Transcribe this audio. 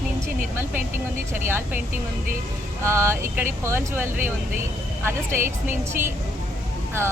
నుంచి నిర్మల్ పెయింటింగ్ ఉంది, చెరియాల్ పెయింటింగ్ ఉంది, ఇక్కడి పర్ల్ జ్యువెలరీ ఉంది. అదర్ స్టేట్స్ నుంచి.